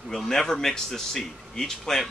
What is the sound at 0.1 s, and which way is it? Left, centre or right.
Speech, centre.